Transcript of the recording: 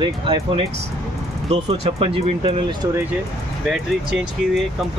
एक iPhone X 256 GB internal storage है, battery change की हुई है, कंपनी।